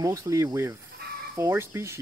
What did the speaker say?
Mostly with four species.